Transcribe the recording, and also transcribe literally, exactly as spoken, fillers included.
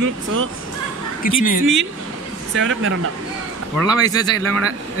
So kids meal, seven up, Mirinda. ഉള്ള പൈസ വെച്ചാൽ എല്ലാം കൂടെ.